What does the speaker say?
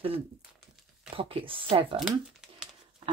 the pocket 7.